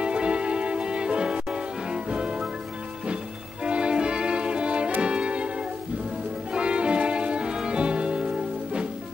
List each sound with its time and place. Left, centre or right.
0.0 s music: right
3.6 s music: right
6.5 s music: right